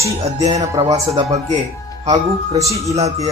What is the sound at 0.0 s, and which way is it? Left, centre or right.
Speech, centre.